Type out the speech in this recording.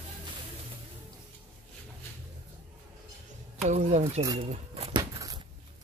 चलो चले जाबे।